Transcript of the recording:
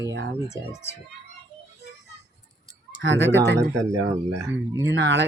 വിചാരിച്ചു. അതൊക്കെ തന്നെ. കല്യാണമല്ലേ? ഇനി നാളെ.